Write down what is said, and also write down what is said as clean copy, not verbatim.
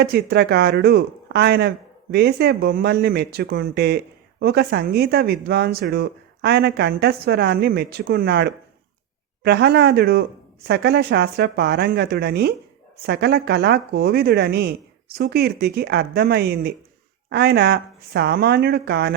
చిత్రకారుడు ఆయన వేసే బొమ్మల్ని మెచ్చుకుంటే, ఒక సంగీత విద్వాంసుడు ఆయన కంఠస్వరాన్ని మెచ్చుకున్నాడు. ప్రహ్లాదుడు సకల శాస్త్ర పారంగతుడని, సకల కళా కోవిదుడని సుకీర్తికి అర్థమయ్యింది. ఆయన సామాన్యుడు.